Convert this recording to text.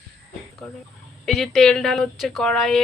এই যে তেল ঢাল হচ্ছে কড়াইয়ে।